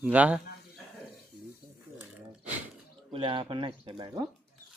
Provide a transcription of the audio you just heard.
જા. ઓલે આ પણ નાખી બહાર હો.